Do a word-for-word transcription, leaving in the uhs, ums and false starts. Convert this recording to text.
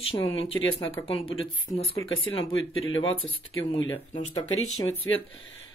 Интересно, как он будет, насколько сильно будет переливаться все-таки в мыле. Потому что коричневый цвет.